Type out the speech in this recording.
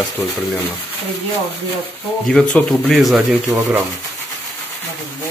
Стоит примерно? В пределах 900. 900 рублей за 1 килограмм. Может,